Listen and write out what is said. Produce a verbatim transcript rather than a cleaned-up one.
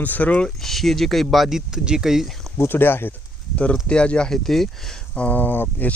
सरळ हे जे काही बाधित जे काही बुचडे आहेत तर त्या जे आहे ते.